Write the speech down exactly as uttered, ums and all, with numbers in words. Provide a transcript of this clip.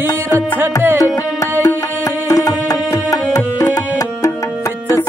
ڇڏي ڏنئي. وچ.